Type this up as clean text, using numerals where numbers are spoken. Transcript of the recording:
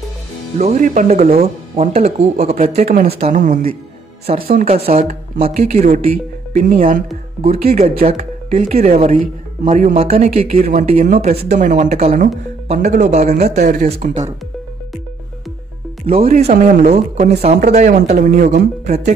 లోహ్రీ పండుగలో వంటలకు ఒక ప్రత్యేకమైన స్థానం ఉంది. సర్సోన్ కా సాగ్, మక్కీ కి రోటీ, పిన్నియాన్, గుర్కీ గజ్జక్, టిల్కీ రేవరి మరియు మకానీ కీ కీర్ వంటి ఎన్నో ప్రసిద్ధమైన వంటకాలను పండుగలో భాగంగా తయారు చేసుకుంటారు. లోహ్రీ సమయంలో కొన్ని సాంప్రదాయ వంటల వినియోగం ప్రత్యేక.